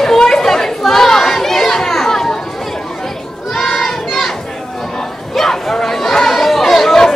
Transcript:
4 seconds left in this match. All right.